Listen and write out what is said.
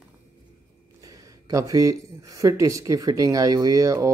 काफ़ी फिट इसकी फिटिंग आई हुई है।